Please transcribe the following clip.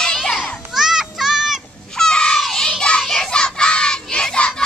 Inga! Last time! Hey, Inga, you're so fine! You're so